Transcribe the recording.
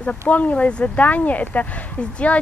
Запомнилось задание — это сделать.